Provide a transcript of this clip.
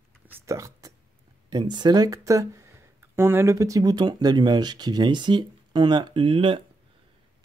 Start and Select. On a le petit bouton d'allumage qui vient ici. On a le